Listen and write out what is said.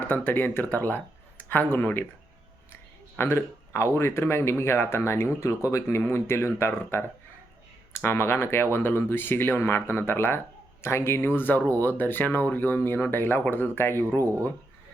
ಮಾಡ್ತಾನೆ ತಡಿ ಅಂತಿರ್ತಾರಲ್ಲ, ಹಂಗೆ ನೋಡಿದ್ದು. ಅಂದ್ರೆ ಅವ್ರ ಇದ್ರ ಮ್ಯಾಗ ನಿಮ್ಗೆ ಹೇಳತ್ತನ, ನೀವು ತಿಳ್ಕೊಬೇಕು. ನಿಮ್ಮ ಅಂತೇಳಿ ಅಂತಾರ ಇರ್ತಾರೆ. ಆ ಮಗನ ಕೈಯಾಗ ಒಂದಲ್ಲೊಂದು ಸಿಗಲಿ ಅವ್ನು ಮಾಡ್ತಾನಂತಾರಲ್ಲ, ಹಾಗೆ ನ್ಯೂಸ್ದವರು ದರ್ಶನ್ ಅವ್ರಿಗೆ ಒಮ್ಮೆ ಏನೋ ಡೈಲಾಗ್ ಹೊಡೆದಕ್ಕಾಗಿ ಇವರು.